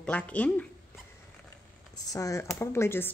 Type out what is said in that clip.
Black in. So I'll probably just